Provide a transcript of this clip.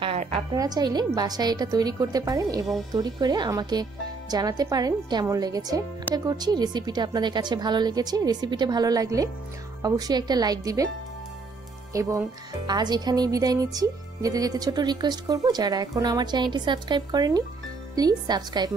আর আপনারা চাইলে বাসায় এটা তৈরি করতে পারেন এবং তৈরি করে আমাকে জানাতে পারেন কেমন লেগেছে। আশা করছি রেসিপিটা আপনাদের কাছে ভালো লেগেছে। রেসিপিটা ভালো লাগলে অবশ্যই একটা লাইক দিবেন এবং আজ এখানেই বিদায় নিচ্ছি। যেতে যেতে ছোট রিকোয়েস্ট করব, যারা এখনও আমার চ্যানেলটি সাবস্ক্রাইব করেনি প্লিজ সাবস্ক্রাইব।